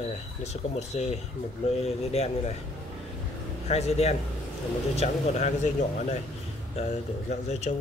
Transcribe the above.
Nó sẽ có một dây, một dây đen như này, hai dây đen, một dây trắng, còn hai cái dây nhỏ này là kiểu dạng dây trông.